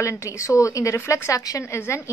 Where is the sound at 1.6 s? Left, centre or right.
Left.